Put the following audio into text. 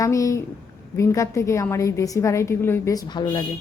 আমি এই ভিনকার থেকে আমার এই দেশি ভ্যারাইটিগুলোই বেশ ভালো লাগে।